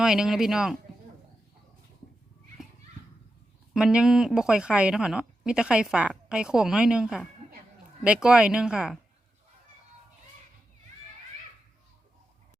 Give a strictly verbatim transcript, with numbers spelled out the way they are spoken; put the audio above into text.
น่อยนึงนะพี่น้อง มันยังบ่ค่อยไข่เนาะค่ะเนาะมีแต่ไข่ฝากไข่โข่งน้อยนึงค่ะ ได้ก้อยนึงค่ะ